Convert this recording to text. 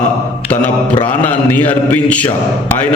తన ప్రాణాన్ని అర్పించారు. ఆయన.